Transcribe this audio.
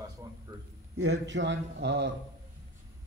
Last one, Bruce. Yeah, John,